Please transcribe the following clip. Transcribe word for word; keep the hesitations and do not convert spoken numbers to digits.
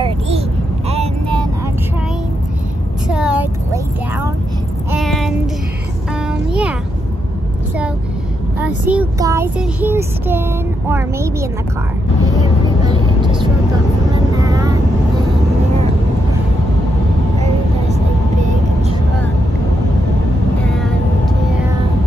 And then I'm trying to like lay down, and um yeah. So I'll see you guys in Houston, or maybe in the car. Hey everybody, I just woke up from a nap, and there there's a big truck, and yeah.